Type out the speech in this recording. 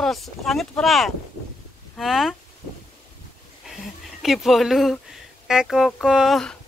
Sangit ora? Hah? Ki bolu kayak koko.